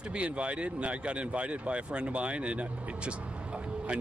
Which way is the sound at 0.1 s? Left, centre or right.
Right.